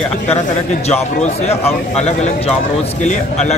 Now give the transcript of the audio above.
तरह तरह के जॉब रोल्स है और अलग अलग जॉब रोल्स के लिए अलग।